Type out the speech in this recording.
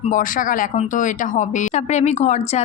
বর্ষাকাল এখন তো এটা হবে। তারপরে আমি ঘর।